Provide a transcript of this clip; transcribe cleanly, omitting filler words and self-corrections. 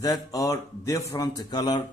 That are different color.